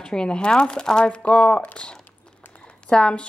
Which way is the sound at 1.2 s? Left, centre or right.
Left.